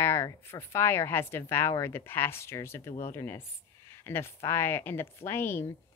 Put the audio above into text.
For fire has devoured the pastures of the wilderness, and the fire and the flame